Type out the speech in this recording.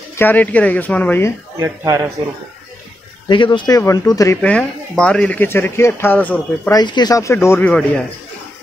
क्या रेट की रहेगी उस्मान भाई ये? ये 1800 रुपये। देखिए दोस्तों ये 1 2 3 पे है, 12 रील के चरखी, 1800 रुपये। प्राइस के हिसाब से डोर भी बढ़िया है।